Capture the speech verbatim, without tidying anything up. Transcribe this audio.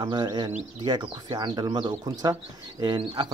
Ama digaaga ku fiican dhalmada ukunta.